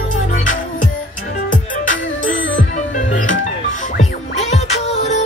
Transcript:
Wanna go there. You make all the